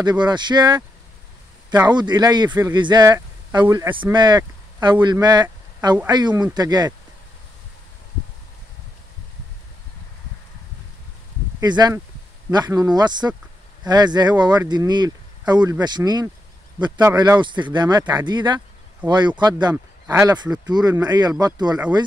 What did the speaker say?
برشها تعود إليه في الغذاء أو الأسماك أو الماء أو أي منتجات. إذن نحن نوثق هذا هو ورد النيل أو البشنين. بالطبع له استخدامات عديدة، ويقدم علف للطيور المائية البط والأوز.